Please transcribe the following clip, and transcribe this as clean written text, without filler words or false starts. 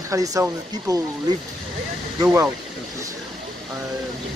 100,000 people live, go out.